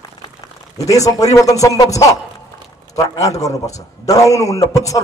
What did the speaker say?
यो देशमा परिवर्तन सम्भव छ, तर आँट गर्नुपर्छ, डराउनुहुन्न, पुच्छर।